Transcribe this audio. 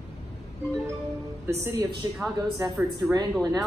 The city of Chicago's efforts to wrangle an